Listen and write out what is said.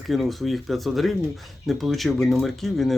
Скинув своїх 500 гривнів, не отримав би номерків і не